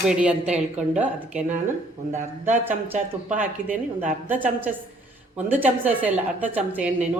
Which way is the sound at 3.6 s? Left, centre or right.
Right.